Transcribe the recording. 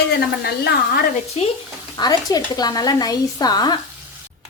இதை நம்ம நல்லா ஆற வச்சு அரைச்சி எடுத்துக்கலாம் நல்லா நைஸாக.